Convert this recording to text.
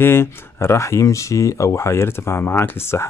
راح يمشي أو حيرتفع معاك للسحاب.